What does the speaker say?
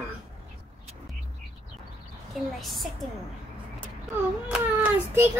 Get my second one. Oh, come on, take.